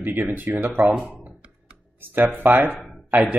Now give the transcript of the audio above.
Be given to you in the problem. Step 5,